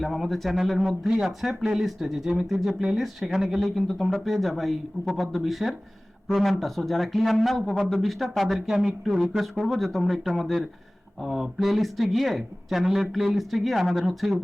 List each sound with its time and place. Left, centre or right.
0.0 s speech: centre